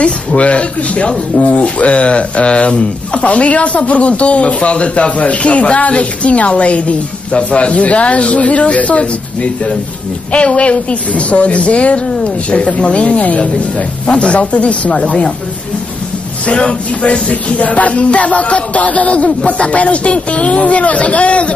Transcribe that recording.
Opa, o Miguel só perguntou Mafalda estava que idade é que tinha a Lady. E o gajo virou-se todo. Era muito bonita, era muito bonita. Eu disse. Começou a dizer, feita de uma linha e pronto, exaltadíssimo, olha, vem ele. Se eu não tivesse aqui, dava Parte a boca toda, dá um pontapé nos tintins e não sei o quê.